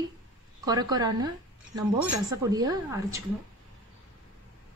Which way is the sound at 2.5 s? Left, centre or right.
Centre.